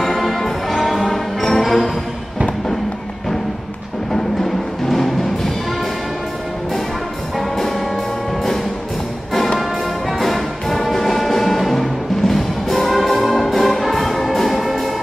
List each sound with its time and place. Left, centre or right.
0.0 s music: centre
4.1 s music: centre
7.3 s music: centre
9.6 s music: centre